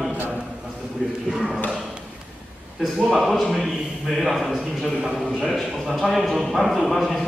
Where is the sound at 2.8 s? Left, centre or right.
Centre.